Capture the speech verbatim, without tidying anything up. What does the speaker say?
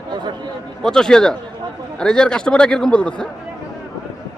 পঁচাশি হাজার। আর এই যে কাস্টমাররা কিরকম বলতেছে?